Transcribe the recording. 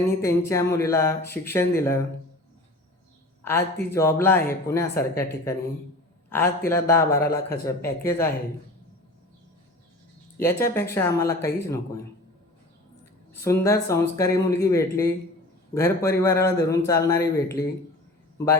त्यांनी त्यांच्या मुलीला शिक्षण दिलं. आज ती जॉबला आहे पुण्यासारख्या ठिकाणी. आज तिला 10-12 लाखाचं पॅकेज आहे. याच्यापेक्षा आम्हाला काहीच नको आहे. सुंदर संस्कारी मुलगी भेटली, घरपरिवाराला धरून चालणारी भेटली.